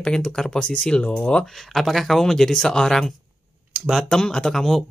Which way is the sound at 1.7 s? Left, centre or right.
Centre.